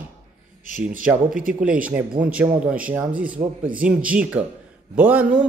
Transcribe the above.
Și îmi zicea, bă, piticule, ești nebun, ce mă, domn? Și am zis, bă, zi-mi Gică. Bă, nu.